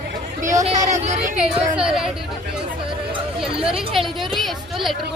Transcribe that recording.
BO sir. Sir, DDPS sir, ಎಲ್ಲರಿಗೆ ಹೇಳಿದೇವ್ರಿ. ಎಷ್ಟೋ ಲೆಟರ್ಗಳು.